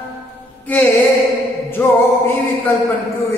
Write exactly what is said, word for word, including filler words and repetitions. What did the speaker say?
કે જો P વિકલ્પ અને Q.